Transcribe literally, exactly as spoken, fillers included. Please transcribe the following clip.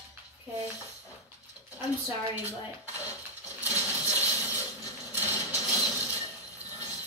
Okay. I'm sorry, but.